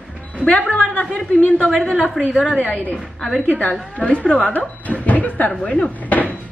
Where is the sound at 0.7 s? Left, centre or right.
Left.